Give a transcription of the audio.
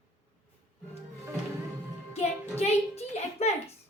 Geyik değil ekmek.